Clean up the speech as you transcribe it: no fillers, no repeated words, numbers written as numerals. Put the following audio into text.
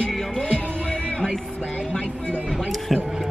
My swag, my flow, white.